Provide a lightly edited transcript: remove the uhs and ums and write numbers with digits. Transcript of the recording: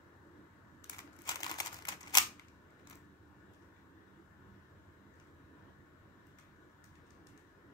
(no speech)